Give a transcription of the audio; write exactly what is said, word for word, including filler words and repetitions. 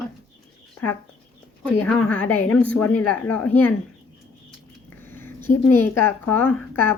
ผัก ที่เฮาหาได้นำสวนนี่ล่ะเลาะเฮียน คลิปนี้ก็ขอกราบ